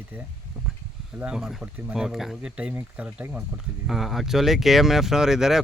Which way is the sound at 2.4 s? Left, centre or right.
Right.